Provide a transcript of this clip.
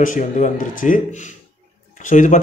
வந்து வந்துருச்சு. ஸோ இது.